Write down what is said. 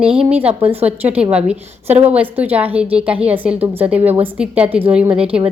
नेहमीच आपण स्वच्छ ठेवावी. सर्व वस्तू ज्या आहे, जे काही असेल तुमचं, ते व्यवस्थित त्या तिजोरीमध्ये ठेवत.